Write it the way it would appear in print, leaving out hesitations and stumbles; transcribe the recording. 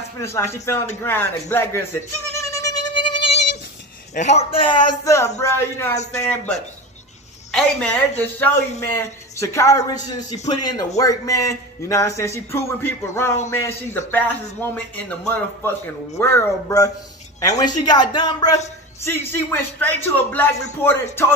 Finish line. She fell on the ground. The black girl said, and hawked her ass up, bro. You know what I'm saying? But hey, man, it just show you, man. Sha'Carri Richardson, she put in the work, man. You know what I'm saying? She proving people wrong, man. She's the fastest woman in the motherfucking world, bro. And when she got done, bro, she went straight to a black reporter, told